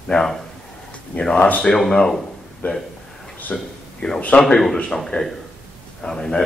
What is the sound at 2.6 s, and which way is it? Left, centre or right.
Speech, left.